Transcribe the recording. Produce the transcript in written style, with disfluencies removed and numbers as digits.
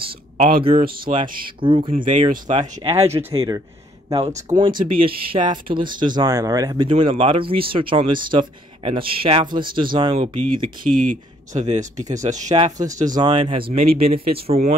Auger slash screw conveyor slash agitator. Now, it's going to be a shaftless design, alright? I've been doing a lot of research on this stuff, and a shaftless design will be the key to this, because a shaftless design has many benefits. For